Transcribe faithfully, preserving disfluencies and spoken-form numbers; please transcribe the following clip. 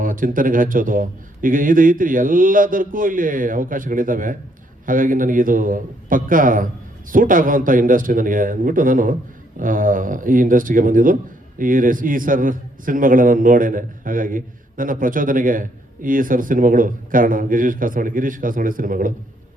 ಚಿಂತನೆಗೆ ಹಚ್ಚೋದು, ಈಗ ಇದು ಈ ರೀತಿ ಎಲ್ಲದಕ್ಕೂ ಇಲ್ಲಿ ಅವಕಾಶಗಳಿದ್ದಾವೆ. ಹಾಗಾಗಿ ನನಗೆ ಇದು ಪಕ್ಕಾ ಸೂಟ್ ಆಗುವಂಥ ಇಂಡಸ್ಟ್ರಿ ನನಗೆ ಅಂದ್ಬಿಟ್ಟು ನಾನು ಆ, ಈ ಇಂಡಸ್ಟ್ರಿಗೆ ಬಂದಿದ್ದು. ಈ ರೇಸ್ ಈ ಸರ್ ಸಿನಿಮಾಗಳನ್ನು ನೋಡೇನೆ. ಹಾಗಾಗಿ ನನ್ನ ಪ್ರಚೋದನೆಗೆ ಈ ಸರ್ ಸಿನಿಮಾಗಳು ಕಾರಣ, ಗಿರೀಶ್ ಕಾಸರವಳ್ಳಿ ಗಿರೀಶ್ ಕಾಸರವಳ್ಳಿ ಸಿನಿಮಾಗಳು.